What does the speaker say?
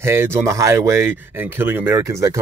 Heads on the highway and killing Americans that come.